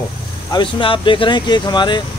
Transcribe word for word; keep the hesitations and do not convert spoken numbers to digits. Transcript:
अब इसमें आप देख रहे हैं कि एक हमारे।